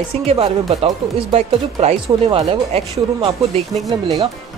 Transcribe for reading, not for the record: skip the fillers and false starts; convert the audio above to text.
Pricing के बारे में बताऊँ तो इस बाइक का जो प्राइस होने वाला है वो एक्स शोरूम आपको देखने के लिए मिलेगा।